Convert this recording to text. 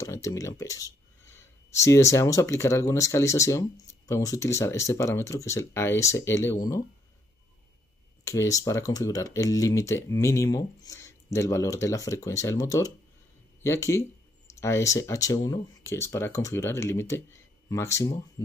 20 miliamperios. Si deseamos aplicar alguna escalización, podemos utilizar este parámetro que es el ASL1, que es para configurar el límite mínimo del valor de la frecuencia del motor, y aquí ASH1, que es para configurar el límite máximo